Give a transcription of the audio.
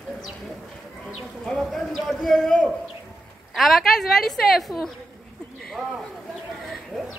Abakazi bali safe.